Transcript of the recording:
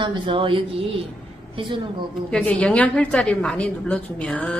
하면서 여기 해주는 거 그거 여기 영양 혈자리를 많이 눌러주면.